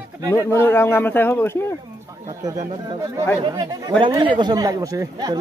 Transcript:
Nut menut ngam sai hop sne. Kata janan. Ai, warang ni ko sem lagi masih.